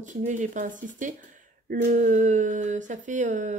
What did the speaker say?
Continué, j'ai pas insisté. Ça fait.